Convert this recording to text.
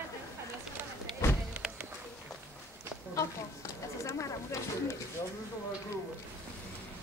Opo, ez az a Maramureș.